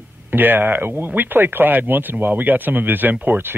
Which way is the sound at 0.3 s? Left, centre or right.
Right.